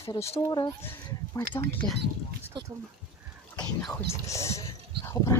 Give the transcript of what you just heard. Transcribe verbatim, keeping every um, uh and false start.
Verder storen. Maar dank je. Tot dan. Oké, nou goed. Op.